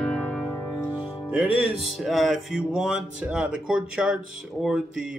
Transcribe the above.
There it is. If you want the chord charts or the